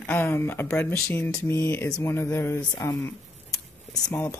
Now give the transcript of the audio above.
A bread machine to me is one of those small